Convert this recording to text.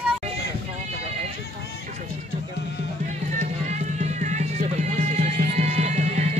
Like a cough, like an itchy cough. She said she took everything she said it was. She said, but once she said, she got that.